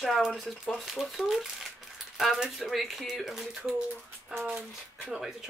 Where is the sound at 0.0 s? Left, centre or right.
Centre.